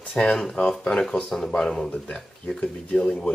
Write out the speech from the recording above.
Ten of Pentacles on the bottom of the deck. You could be dealing with